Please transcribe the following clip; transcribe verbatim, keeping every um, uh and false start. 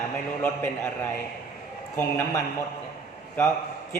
ไม่รู้รถเป็นอะไร คงน้ำมันหมด ก็คิด